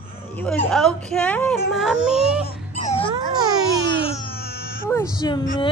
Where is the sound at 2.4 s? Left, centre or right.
Left.